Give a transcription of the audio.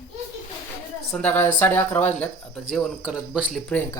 संध्याकाळी 11:30 वाजल्यात. आता जेवण करत बसली प्रियंका.